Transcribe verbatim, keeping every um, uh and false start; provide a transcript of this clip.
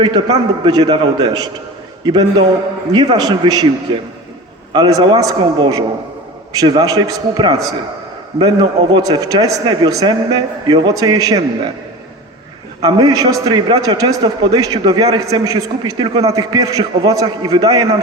I to Pan Bóg będzie dawał deszcz. I będą nie waszym wysiłkiem, ale za łaską Bożą, przy waszej współpracy, będą owoce wczesne, wiosenne i owoce jesienne. A my, siostry i bracia, często w podejściu do wiary chcemy się skupić tylko na tych pierwszych owocach i wydaje nam